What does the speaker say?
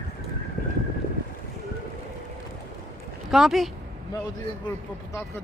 कहाँ पे? मैं उधर।